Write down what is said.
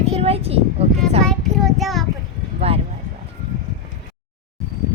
फिरवायची. Okay, चालेल. पाय फिरवत जाऊ आपण. बर बर बर.